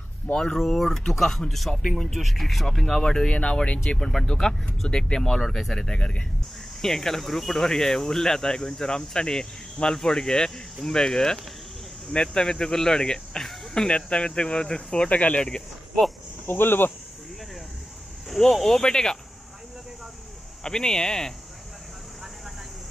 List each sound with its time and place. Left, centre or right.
0.3 s speech: centre
0.6 s speech: centre
2.1 s speech: centre
6.8 s speech: centre
15.0 s speech: left
16.4 s speech: left
18.3 s speech: centre
20.6 s speech: centre